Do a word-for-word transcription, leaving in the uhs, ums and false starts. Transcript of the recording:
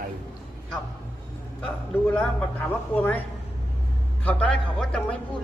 ครับ ก็ดูแล้วถามว่ากลัวไหม เขาตอนแรกเขาก็จะไม่พูด